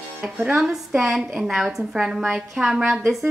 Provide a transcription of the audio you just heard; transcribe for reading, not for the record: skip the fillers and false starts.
I put it on the stand and now it's in front of my camera. This